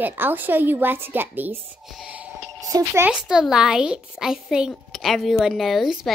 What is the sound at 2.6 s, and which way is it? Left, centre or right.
Music, right.